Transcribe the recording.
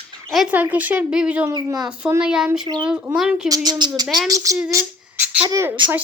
Evet arkadaşlar, bir videomuzun daha sonuna gelmiş bulunuyoruz. Umarım ki videomuzu beğenmişsinizdir. Hadi.